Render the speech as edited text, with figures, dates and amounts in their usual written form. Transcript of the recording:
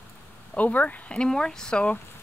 over anymore, so.